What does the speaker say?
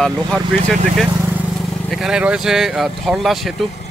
লোহার ব্রিজের দিকে। এখানে রয়েছে ধরলা সেতু।